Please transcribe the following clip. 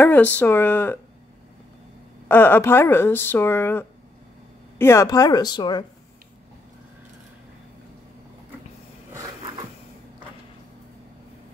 Pyrosaur, a pyrosaur, yeah, a pyrosaur.